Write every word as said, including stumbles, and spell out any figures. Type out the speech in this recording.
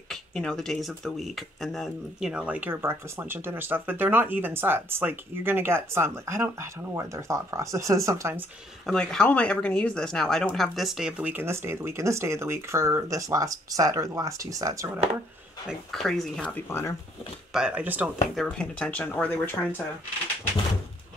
You know, the days of the week, and then, you know, like your breakfast, lunch, and dinner stuff, but they're not even sets. Like you're going to get some, like, I don't, I don't know what their thought process is sometimes. I'm like, how am I ever going to use this now? I don't have this day of the week and this day of the week and this day of the week for this last set or the last two sets or whatever. Like crazy happy planner. But I just don't think they were paying attention, or they were trying to